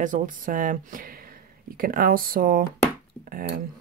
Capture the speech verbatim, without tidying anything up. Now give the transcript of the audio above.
Results. Um, you can also um,